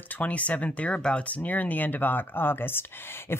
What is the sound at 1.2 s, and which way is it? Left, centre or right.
Speech, left.